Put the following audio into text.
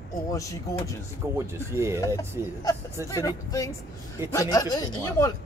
Or is she gorgeous? Gorgeous, yeah, that's it. It's things. It's an interesting one.